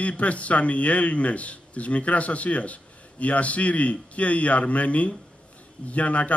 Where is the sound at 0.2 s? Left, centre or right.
Left.